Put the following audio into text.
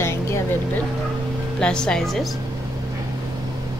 जाएंगे available plus sizes.